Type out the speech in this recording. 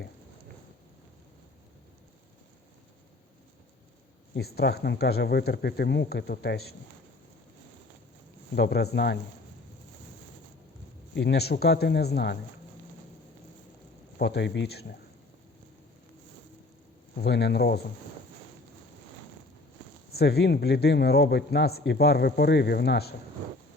І страх нам каже витерпіти муки тутешні, добре знані, і не шукати незнаних, потойбічних. Винен розум. Це він блідими робить нас і барви поривів наших.